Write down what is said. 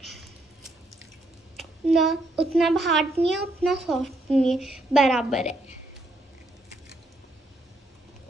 ना उतना हार्ड नहीं है, उतना सॉफ्ट नहीं है, बराबर है।